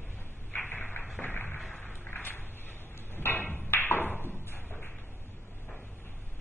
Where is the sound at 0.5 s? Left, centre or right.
Left.